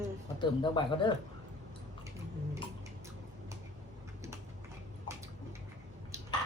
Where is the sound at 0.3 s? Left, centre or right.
Centre.